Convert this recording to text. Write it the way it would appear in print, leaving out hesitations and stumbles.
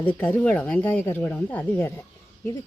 அது கருவடம், வெங்காய கருவடம் வந்து அது வேறு. இது.